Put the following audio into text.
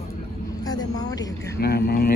އާދެ، މާވަޑިއެއްގަ. ނෑ، මම.